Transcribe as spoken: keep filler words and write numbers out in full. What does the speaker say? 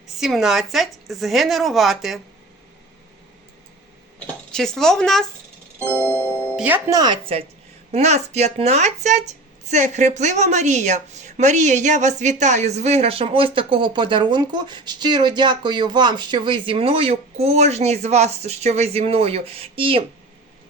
сімнадцять. Згенерувати. Число в нас п'ятнадцять. У нас п'ятнадцять. Це Хриплива Марія. Марія, я вас вітаю з виграшем ось такого подарунку. Щиро дякую вам, що ви зі мною, кожній з вас, що ви зі мною. І